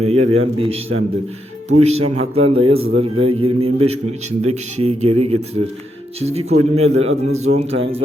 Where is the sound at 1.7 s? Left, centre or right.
Right.